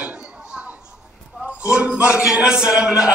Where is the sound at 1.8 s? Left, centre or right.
Right.